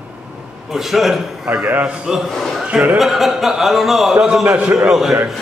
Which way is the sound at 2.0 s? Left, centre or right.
Centre.